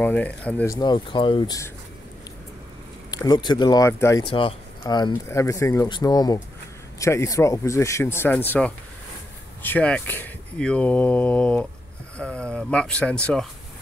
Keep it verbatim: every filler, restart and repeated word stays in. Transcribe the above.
On it and there's no codes. Looked at the live data and everything looks normal. Check your throttle position sensor, check your uh, map sensor.